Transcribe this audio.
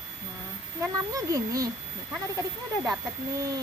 Nah, nyenamnya gini. Nih kan adik-adiknya udah dapet nih.